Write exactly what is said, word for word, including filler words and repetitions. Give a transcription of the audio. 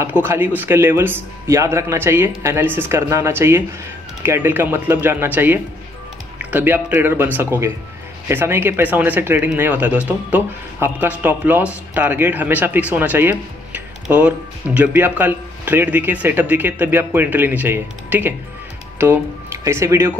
आपको खाली उसके लेवल्स याद रखना चाहिए, एनालिसिस करना आना चाहिए, कैंडल का मतलब जानना चाहिए, तभी आप ट्रेडर बन सकोगे। ऐसा नहीं कि पैसा होने से ट्रेडिंग नहीं होता है दोस्तों। तो आपका stop loss target हमेशा फिक्स होना चाहिए और जब भी आपका ट्रेड दिखे, सेटअप दिखे, तभी आपको एंट्री लेनी चाहिए, ठीक है। तो ऐसे वीडियो को।